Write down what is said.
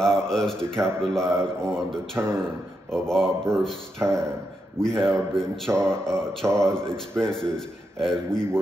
Allow us to capitalize on the turn of our birth's time. We have been charged expenses as we were.